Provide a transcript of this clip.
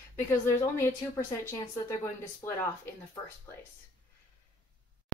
Because there's only a 2% chance that they're going to split off in the first place.